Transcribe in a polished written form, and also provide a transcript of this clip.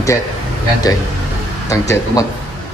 Trệt nha anh chị, tầng trệt của mình.